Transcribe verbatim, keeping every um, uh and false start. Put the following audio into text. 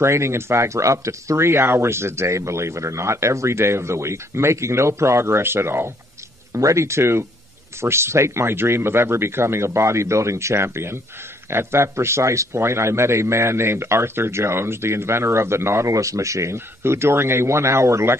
Training, in fact, for up to three hours a day, believe it or not, every day of the week, making no progress at all, ready to forsake my dream of ever becoming a bodybuilding champion. At that precise point, I met a man named Arthur Jones, the inventor of the Nautilus machine, who during a one-hour lecture